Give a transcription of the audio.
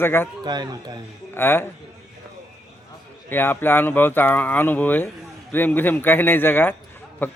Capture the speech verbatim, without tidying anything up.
जगात? काय ना, काय नाही. आ? हे आपल्या अनुभवाचा अनुभव आहे. प्रेम ग्रेम काही नाही जगात. फक्त.